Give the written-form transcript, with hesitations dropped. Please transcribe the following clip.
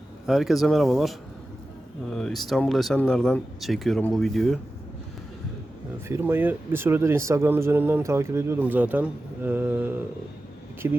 Herkese merhabalar. İstanbul Esenler'den çekiyorum bu videoyu. Firmayı bir süredir Instagram üzerinden takip ediyordum zaten.